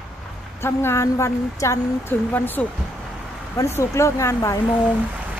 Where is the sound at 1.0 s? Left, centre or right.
Left.